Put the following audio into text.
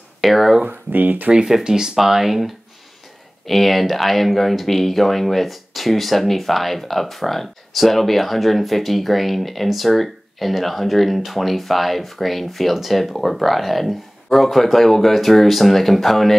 Arrow, the 350 spine, and I am going to be going with 275 up front. So that'll be 150 grain insert and then 125 grain field tip or broadhead. Real quickly, we'll go through some of the components.